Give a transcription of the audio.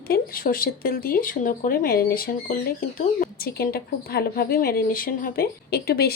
সর্ষের তেল দিয়ে সুন্দর করে ম্যারিনেশন করলে কিন্তু চিকেনটা খুব ভালোভাবে ম্যারিনেশন হবে। একটু বেশি।